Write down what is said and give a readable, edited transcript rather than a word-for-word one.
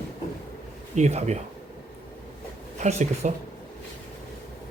이게 답이야. 할 수 있겠어?